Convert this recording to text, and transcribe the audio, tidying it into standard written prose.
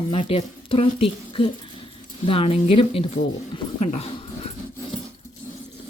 നന്നായിട്ട് എത്ര തിക്ക് ഇതാണെങ്കിലും ഇത് പോകും, കണ്ടോ.